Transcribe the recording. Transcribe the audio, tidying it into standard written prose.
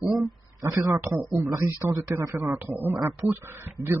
Ohms, inférieure à 30 ohms, la résistance de terre inférieure à 30 ohms, 1 pouce, dire.